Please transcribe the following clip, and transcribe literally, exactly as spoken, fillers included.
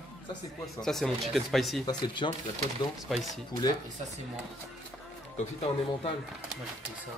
Ça, c'est quoi, ça? Ça, c'est mon chicken spicy. Ça, c'est le tien. Il y a quoi dedans? Spicy. Poulet. Et ça, c'est moi. Toi aussi, t'as un emmental. Moi, j'ai pris ça.